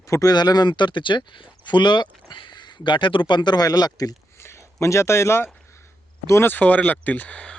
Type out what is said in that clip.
फुटवे झाल्यानंतर त्याचे फुलं गाठ्यात रूपांतर व्हायला लागतील. म्हणजे आता याला दोनच फवारे लागतील.